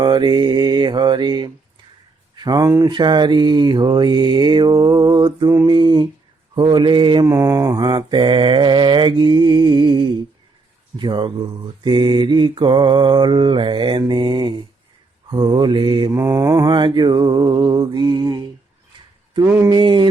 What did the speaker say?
হরে হরে। সংসারী হয়েও তুমি হলে মহাত্যাগী, জগতেরই কল্যাণে হলে মহাযোগী। তুমি।